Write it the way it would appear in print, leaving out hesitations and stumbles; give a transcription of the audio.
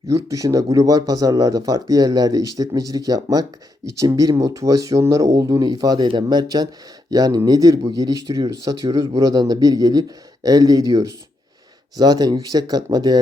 Yurt dışında global pazarlarda farklı yerlerde işletmecilik yapmak için bir motivasyonları olduğunu ifade eden Mertcan, yani nedir bu? Geliştiriyoruz, satıyoruz, buradan da bir gelir elde ediyoruz. Zaten yüksek katma değer.